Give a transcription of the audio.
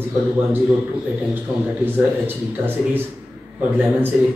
Equal to 1028 angstrom, that is the H beta series or Lyman series.